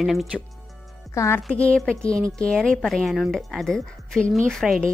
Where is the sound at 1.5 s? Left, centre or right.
Left.